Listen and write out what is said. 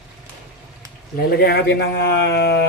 Lalagyan natin ng